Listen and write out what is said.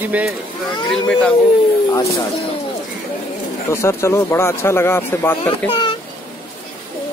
में ग्रिल में टांगो। अच्छा अच्छा, तो सर चलो, बड़ा अच्छा लगा आपसे बात करके।